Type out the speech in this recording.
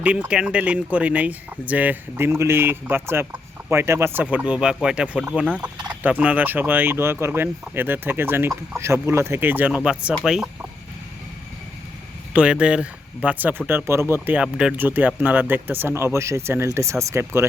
ডিম candle in করি নাই যে ডিমগুলি বাচ্চা কয়টা বাচ্চা ফুটবো বা কয়টা ফুটবো না। তো আপনারা সবাই দোয়া করবেন এদের থেকে জানি সবগুলো থেকেই যেন বাচ্চা পাই। তো এদের বাচ্চা ফোটার পরবর্তী আপডেট যদি আপনারা দেখতে চান অবশ্যই চ্যানেলটি সাবস্ক্রাইব করে।